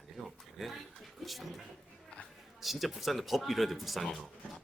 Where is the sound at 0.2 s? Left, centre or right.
Centre.